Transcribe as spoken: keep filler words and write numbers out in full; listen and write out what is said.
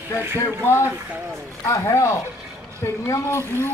That there was a hell. Teníamos.